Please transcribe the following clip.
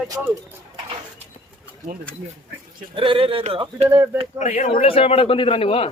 ಒಳ್ಳೆ ಸೇವೆ ಮಾಡಕ್ ಬಂದಿದ್ರ ನೀವು?